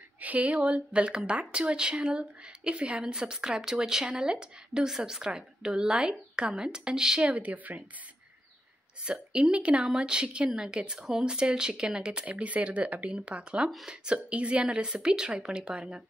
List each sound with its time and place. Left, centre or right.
0.2 s a woman's voice: right
7.2 s a woman's voice: right
9.0 s a woman's voice: centre